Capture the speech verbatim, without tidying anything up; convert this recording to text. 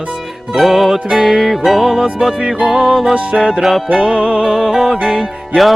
Бо твій голос, бо твій голос щедра повінь, я.